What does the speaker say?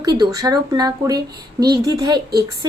দোষারোপ না করে নির্দ্বিধায় এক্সে।